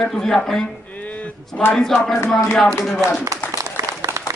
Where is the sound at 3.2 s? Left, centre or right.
Right.